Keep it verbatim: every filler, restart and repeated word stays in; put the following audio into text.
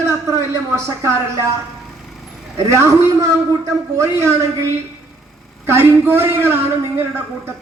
അത്ര വലിയ മോശക്കാരല്ല. രാഹുൽ മാങ്കൂട്ടം കോഴിയാണെങ്കിൽ കരിങ്കോഴികളാണ് നിങ്ങളുടെ കൂട്ടത്തിൽ.